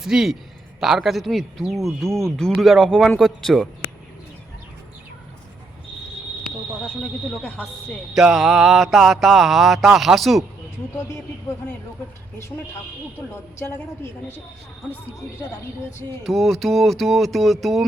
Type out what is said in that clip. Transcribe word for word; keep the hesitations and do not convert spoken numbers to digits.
স্ত্রী, তার কাছে তুমি দু দু দুর্গার অপমান করছো। তোর কথা শুনে কিন্তু লোকে হাসছে। তা তা তা তা হাসুক। জুতো দিয়ে পিটবো এখানে লোকের পেছনে। ঠাকুর, তোর লজ্জা লাগে না? তুই এখানে এসে, ওখানে সিকিউরিটিটা দাঁড়িয়ে রয়েছে। তু তু তু তু।